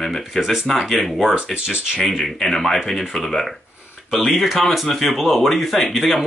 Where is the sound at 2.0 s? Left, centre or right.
Centre.